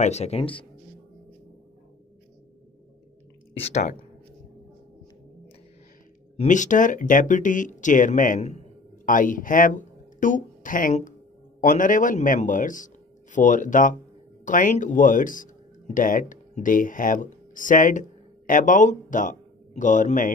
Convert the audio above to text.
5 seconds. Start. Mr. Deputy Chairman, I have to thank honorable members for the kind words that they have said about the government.